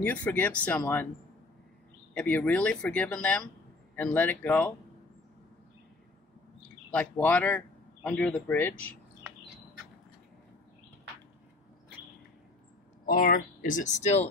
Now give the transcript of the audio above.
You forgive someone, have you really forgiven them and let it go? Like water under the bridge? Or is it still